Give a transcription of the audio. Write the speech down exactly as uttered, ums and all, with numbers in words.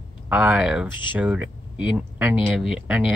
I have showed in any of you any.